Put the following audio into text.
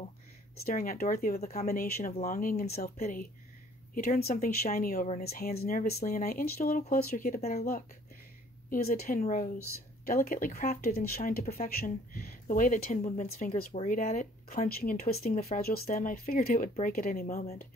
Staring at Dorothy with a combination of longing and self-pity. He turned something shiny over in his hands nervously, and I inched a little closer to get a better look. It was a tin rose, delicately crafted and shined to perfection. The way the Tin Woodman's fingers worried at it, clenching and twisting the fragile stem, I figured it would break at any moment.